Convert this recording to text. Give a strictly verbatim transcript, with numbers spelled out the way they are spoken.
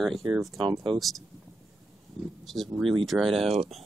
Right here of compost, which is really dried out.